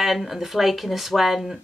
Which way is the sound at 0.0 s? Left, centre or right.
Centre.